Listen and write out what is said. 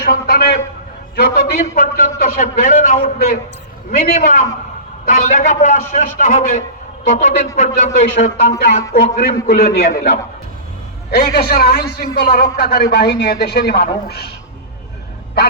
সন্তানের যতদিন পর্যন্ত সে বেড়ে না উঠবে, মিনিমাম তার লেখাপড়া শেষ না হবে, ততদিন পর্যন্ত এই সন্তানকে অগ্রিম কুলে নিয়ে নিলাম। এই দেশের আইন শৃঙ্খলা রক্ষাকারী বাহিনী এদেশেরই মানুষ।